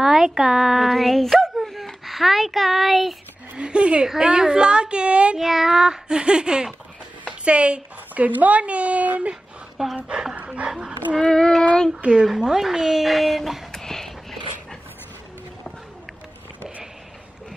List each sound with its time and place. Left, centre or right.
0.0 s speech: centre
1.3 s dog: centre
2.0 s a child's voice: centre
3.5 s speech: right
5.4 s a woman's voice: centre; by 7.8 s right
8.1 s a woman's voice: right
9.8 s speech: centre
10.3 s dog: right
11.1 s child singing: centre
12.0 s a child's voice: right; by 13.7 s centre
13.7 s dog: centre